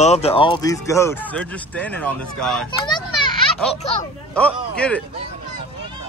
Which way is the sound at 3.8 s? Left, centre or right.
Centre.